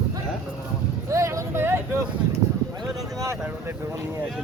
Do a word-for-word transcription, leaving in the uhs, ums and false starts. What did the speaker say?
তার মধ্যে ড্রোন নিয়ে আসে।